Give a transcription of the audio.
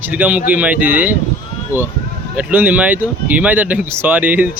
చిలకముక్కు హిమాయత్ ఇది. ఓ ఎట్లుంది హిమాయత్? హిమాయత్ అంటే సారీ.